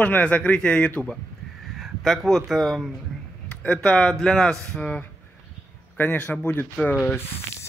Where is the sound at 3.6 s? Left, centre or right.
Centre.